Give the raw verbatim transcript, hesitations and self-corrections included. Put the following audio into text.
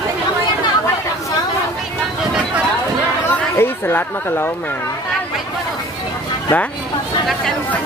អីសាឡាត់មួយគីឡូមែនបាទ?